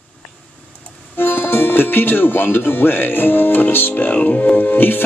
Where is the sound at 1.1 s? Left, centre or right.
Left.